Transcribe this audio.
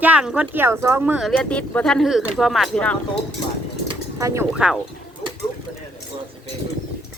จ้างคนเกี่ยวสองมือเลียติดบ่ทันหื้อขึ้นพอหมัดพี่น้อง พายุเข้า ลุกลุกไปเนี่ย ตัวสิไป